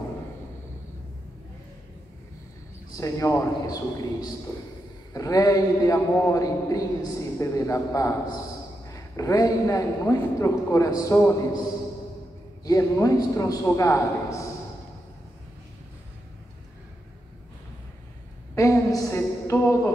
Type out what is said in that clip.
Señor Jesucristo, Rey de amor y Príncipe de la paz, reina en nuestros corazones y en nuestros hogares. Vence todos